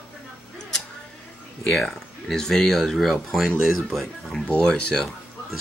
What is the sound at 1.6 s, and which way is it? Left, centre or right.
Speech, centre.